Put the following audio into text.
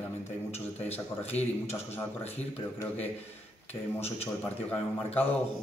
Obviamente hay muchos detalles a corregir y muchas cosas a corregir, pero creo que hemos hecho el partido que habíamos marcado.